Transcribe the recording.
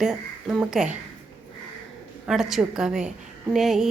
നമുക്കേ അടച്ചു വെക്കാവേ. പിന്നെ ഈ.